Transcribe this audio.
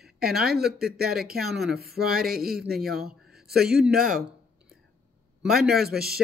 And I looked at that account on a Friday evening, y'all. So you know, my nerves were shaking.